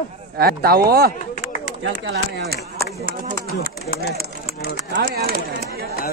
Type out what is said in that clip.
તાવો. ચાલ ચાલ, આવે આવે આવે આવે.